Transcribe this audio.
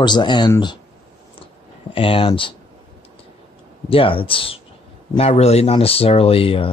Towards the end, and yeah, it's not necessarily.